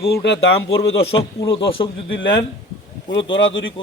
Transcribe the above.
গরুটার দাম পড়বে দর্শক, কোনো দর্শক যদি নেন কোনো দরাদরি।